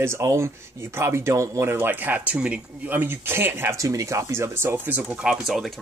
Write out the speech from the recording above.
His own, you probably don't want to like have too many. I mean, you can't have too many copies of it, so a physical copy is all they can.